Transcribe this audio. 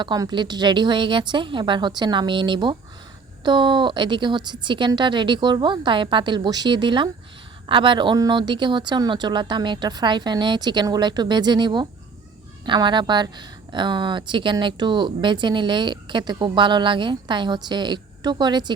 Complete ready হয়ে গেছে, এবার হচ্ছে নামিয়ে নিব। তো এদিকে হচ্ছে চিকেনটা রেডি করব, তাই পাতিল বসিয়ে দিলাম। আবার অন্য দিকে হচ্ছে অন্য চুলাতে আমি একটা ফ্রাই প্যানে চিকেনগুলো একটু ভেজে নিব। আমার আবার চিকেন একটু ভেজে নিলে খেতে খুব ভালো লাগে, তাই হচ্ছে একটু করে।